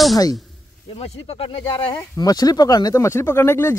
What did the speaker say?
भाई? ये मछली पकड़ने जा रहे हैं। मछली पकड़ने? तो मछली पकड़ने के लिए।